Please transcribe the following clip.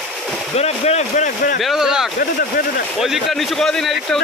BRAC BRAC BRAC BRAC বেরোতে থাক, বেরোতে থাক, বেরোতে থাক। ওই দিকটা নিচু করে দিন, এদিকটা।